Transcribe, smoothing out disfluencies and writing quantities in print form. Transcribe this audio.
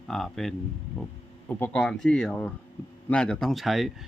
เป็น อุปกรณ์ที่เรา น่าจะต้องใช้